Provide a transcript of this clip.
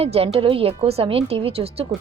జంటలు ఎక్కువ సమయం టీవీ చూస్తూ.